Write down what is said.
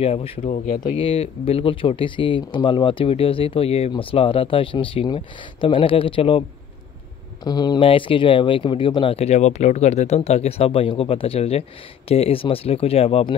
जो है वो शुरू हो गया। तो ये बिल्कुल छोटी सी मालूमाती वीडियो थी, तो ये मसला आ रहा था इस मशीन में, तो मैंने कहा कि चलो मैं इसकी जो है वो एक वीडियो बना के जो है वो अपलोड कर देता हूँ ताकि सब भाइयों को पता चल जाए कि इस मसले को जो है वो आपने।